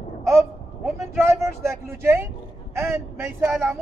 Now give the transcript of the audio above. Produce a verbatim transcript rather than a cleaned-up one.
Of women drivers like Lujain and Maisa Al.